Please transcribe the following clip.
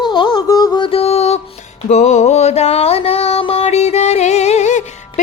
ಹೋಗುವುದು. ಗೋದಾನ ಮಾಡಿದರೆ.